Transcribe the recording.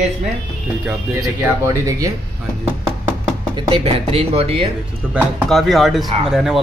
इसमें। ठीक है, आप देख सकते हो। ये देखिए, आप बॉडी देखिए। हाँ जी, कितनी बेहतरीन बॉडी है। देख सकते हो, काफ़ी हार्ड इसमें रहने वाला।